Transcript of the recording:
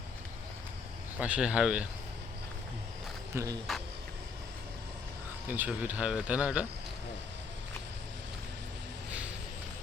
পাশে highway, 300 fit highway, তাই না এটা?